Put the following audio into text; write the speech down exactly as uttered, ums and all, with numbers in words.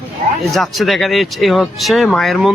যাচ্ছে দেখেন, এই হচ্ছে মায়ের মন্দির।